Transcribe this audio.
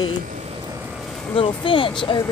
A little finch over